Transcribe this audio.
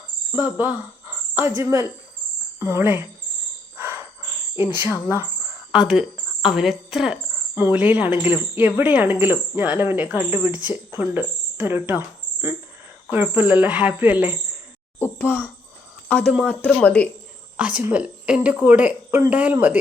ബാബാ, അജ്മൽ. മോളെ, ഇൻഷാ അല്ലാ അത് അവനെത്ര മൂലയിലാണെങ്കിലും എവിടെയാണെങ്കിലും ഞാനവനെ കണ്ടുപിടിച്ച് കൊണ്ട് തരട്ടോ. കുഴപ്പമില്ലല്ലോ, ഹാപ്പി അല്ലേ? ഉപ്പ, അത് മാത്രം മതി. അജ്മൽ എന്റെ കൂടെ ഉണ്ടായാൽ മതി.